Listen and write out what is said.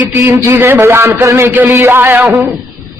तीन चीजें बयान करने के लिए आया हूं।